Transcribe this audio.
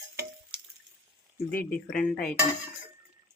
ఇది different item.